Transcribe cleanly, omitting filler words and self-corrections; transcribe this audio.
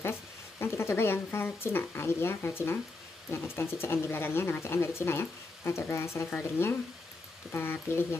Refresh. Dan kita coba yang file Cina. Nah, ini dia file Cina yang ekstensi CN di belakangnya, nama CN dari Cina ya. Kita coba select foldernya, kita pilih yang